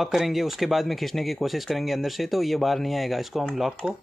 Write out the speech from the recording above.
Lock करेंगे, उसके बाद में खींचने की कोशिश करेंगे अंदर से तो ये बाहर नहीं आएगा। इसको हम लॉक को